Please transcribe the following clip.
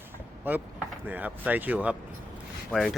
ปึ๊บเนี่ยครับใส่คิวครับ ไว้